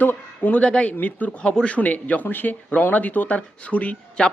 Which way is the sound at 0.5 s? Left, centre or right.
Centre.